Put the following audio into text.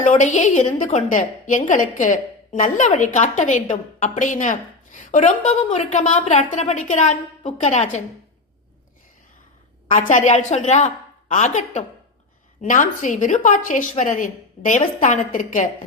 எங்களோடையே இருந்து கொண்டு எங்களுக்கு நல்ல வழி காட்ட வேண்டும் அப்படின்னு ரொம்பவும் உருக்கமா பிரார்த்தனை படிக்கிறான் புக்கராஜன். ஆச்சாரியால் சொல்றா, ஆகட்டும், நாம் ஸ்ரீ விருபாட்சேஸ்வரரின் தேவஸ்தானத்திற்கு